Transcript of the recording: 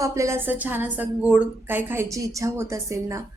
आपल्याला असं छान असं गोड काय खायची इच्छा होत असेल ना.